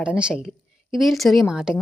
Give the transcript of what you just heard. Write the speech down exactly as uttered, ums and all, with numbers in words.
പഠനശൈലി ഇവയിൽ ചെറിയ മാറ്റങ്ങൾ.